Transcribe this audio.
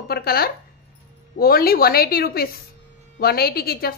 Super colour, only 180 rupees. 180కి ఇచ్చేస్తాం.